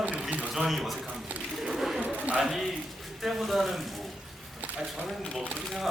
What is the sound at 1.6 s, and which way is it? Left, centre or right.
Bird, centre.